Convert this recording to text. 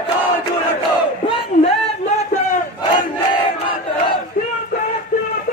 Vande Mataram.